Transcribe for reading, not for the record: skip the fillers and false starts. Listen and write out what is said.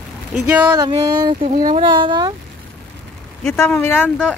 Y yo también estoy muy enamorada. Y estamos mirando.